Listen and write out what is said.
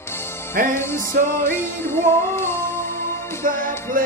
And so it was that.